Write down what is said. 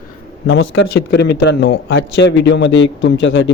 नमस्कार शेतकरी मित्रांनो, आजच्या व्हिडिओमध्ये एक तुमच्यासाठी.